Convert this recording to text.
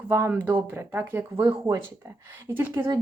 Вам добре, так, як ви хочете. І тільки тоді.